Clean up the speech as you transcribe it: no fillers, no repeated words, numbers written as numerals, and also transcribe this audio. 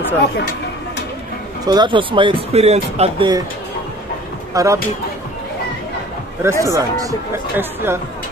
Okay. So that was my experience at the Arabic restaurant. Asia.